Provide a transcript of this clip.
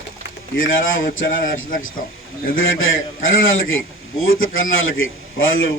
ఈ నెల వచ్చే నెల ఎలక్షన్ దాకా ఇస్తాం. ఎందుకంటే కన్వీనర్లకి, బూత్ కన్వీనర్లకి వాళ్ళు.